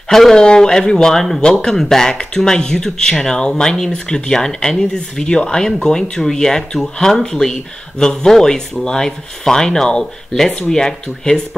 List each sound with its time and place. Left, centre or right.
0.1 s speech: centre
1.8 s speech: centre